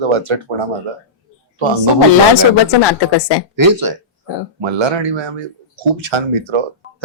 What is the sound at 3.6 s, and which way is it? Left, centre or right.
Speech, right.